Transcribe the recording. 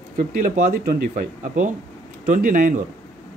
50ல் பாதி 25, அப்போது 29 வரும்.